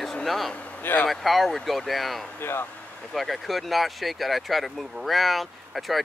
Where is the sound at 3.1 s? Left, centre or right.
Centre.